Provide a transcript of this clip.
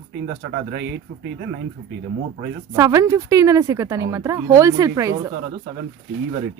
50ಯಿಂದ start ಆದ್ರೆ 850 ಇದೆ, 950 ಇದೆ, ಮೂರು ಪ್ರೈಸಸ್. 750ಇಂದನೇ ಸಿಗುತ್ತಾ ನಿಮ್ಮ ಹತ್ರ? Wholesale price. ಇರೋದು 750 ಈ ವೆರೈಟಿ.